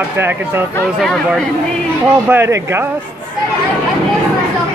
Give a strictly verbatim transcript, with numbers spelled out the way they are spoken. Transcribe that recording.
Deck until it blows overboard. Well, but it gusts.